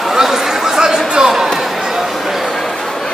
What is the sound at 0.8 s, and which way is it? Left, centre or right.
Chatter, right.